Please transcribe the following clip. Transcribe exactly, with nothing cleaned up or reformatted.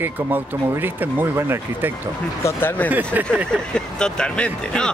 Como automovilista es muy buen arquitecto. Totalmente. Totalmente, ¿no?